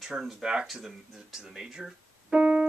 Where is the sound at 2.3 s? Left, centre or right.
Right.